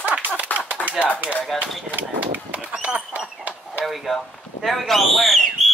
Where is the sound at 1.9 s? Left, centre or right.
Right.